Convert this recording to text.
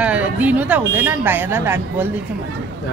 दिनु त हुँदैन नि भाइहरूलाई त हामी खोलिदिन्छौँ भन्छ।